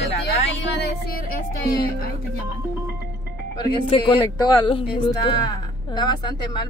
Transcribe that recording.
Tía, ¿qué le iba a decir? Ay, está llamando. Porque se conectó al Está bastante mal.